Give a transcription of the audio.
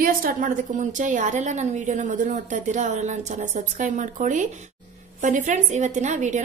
Video start ಮಾಡೋದಕ್ಕೂ ಮುಂಚೆ ಯಾರೆಲ್ಲ ನನ್ನ ವಿಡಿಯೋನ ಮೊದಲು ನೋಡ್ತಾ ಇದ್ದೀರಾ ಅವರೆಲ್ಲ ನನ್ನ ಚಾನಲ್ ಸಬ್ಸ್ಕ್ರೈಬ್ ಮಾಡ್ಕೊಳ್ಳಿ. ಬನ್ನಿ ಫ್ರೆಂಡ್ಸ್, ಇವತ್ತಿನ ವಿಡಿಯೋ.